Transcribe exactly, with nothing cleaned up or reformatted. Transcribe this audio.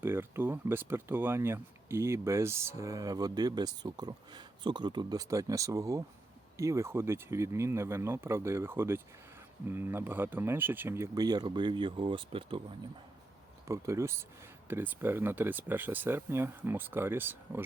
Спирту, без спиртування і без води, без цукру. Цукру тут достатньо свого, і виходить відмінне вино, правда, виходить набагато менше, чим якби я робив його спиртуванням. Повторюсь, тридцять перше, на тридцять перше серпня Мускаріс.